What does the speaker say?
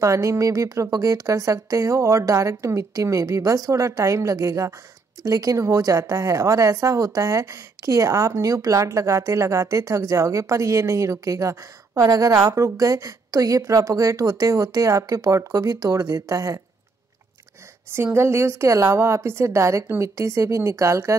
पानी में भी प्रोपोगेट कर सकते हो और डायरेक्ट मिट्टी में भी, बस थोड़ा टाइम लगेगा लेकिन हो जाता है। और ऐसा होता है कि आप न्यू प्लांट लगाते लगाते थक जाओगे पर ये नहीं रुकेगा, और अगर आप रुक गए तो ये प्रोपोगेट होते होते आपके पॉट को भी तोड़ देता है। सिंगल लीव्स के अलावा आप इसे डायरेक्ट मिट्टी से भी निकाल कर।